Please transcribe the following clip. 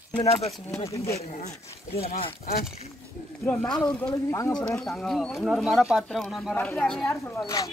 என்ன பேசணும்? மேலே ஒரு காலேஜ். வாங்க ஃப்ரெண்ட்ஸ், அங்கே இன்னொரு மரம் பார்த்துறோம், இன்னொரு மரம். யாரும் சொல்லலாம்.